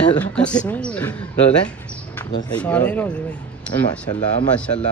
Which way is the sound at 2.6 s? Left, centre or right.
Centre.